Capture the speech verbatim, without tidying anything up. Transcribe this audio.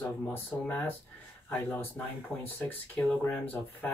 Of muscle mass. I lost nine point six kilograms of fat.